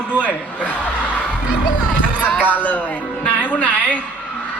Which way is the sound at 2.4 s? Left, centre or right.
Left.